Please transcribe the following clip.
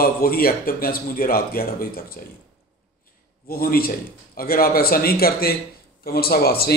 वही एक्टिवनेस मुझे रात 11 बजे तक चाहिए, वो होनी चाहिए। अगर आप ऐसा नहीं करते, कमर साहब हंस रहे।